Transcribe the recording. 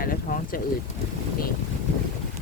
แล้วท้องจะอืดนี่